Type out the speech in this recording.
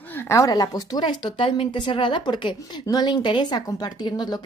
Ahora, la postura es totalmente cerrada porque no le interesa compartirnos lo que